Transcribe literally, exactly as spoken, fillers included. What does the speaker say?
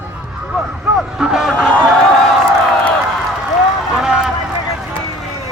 তুষার।